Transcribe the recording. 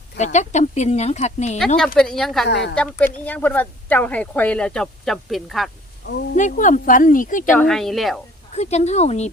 ก็จักจำเป็นหยังคักแน่เนาะ จักจำเป็นอีหยังคักแน่ จำเป็นอีหยัง เพิ่นว่าเจ้าให้ข่อยแล้ว เจ้าจำเป็นคัก โอ้ ในความฝันนี่คือจัง เจ้าให้แล้ว คือจังเฮานี่